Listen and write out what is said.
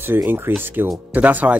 to increase skill. So that's how I